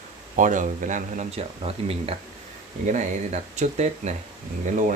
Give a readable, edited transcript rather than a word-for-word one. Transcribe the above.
Order về Việt Nam là hơn 5 triệu. Đó thì mình đặt những cái này thì đặt trước Tết này, cái lô.